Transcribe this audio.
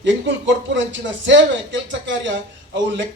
ಎಂಕುಲ್ ಕೊರ್ಪುನಂಚಿನ ಸೇವೆ ಕೆಲಸ ಕಾರ್ಯ ಅವು.